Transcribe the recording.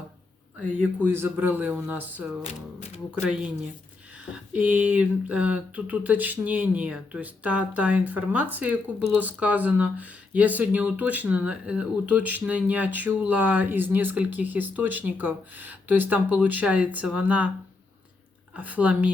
Яку изобрели у нас в Україні. І тут уточнення, то есть та інформація, яку було сказано, я сьогодні уточнення чула із нескольких источників, то есть там, получается, вона Фламінго.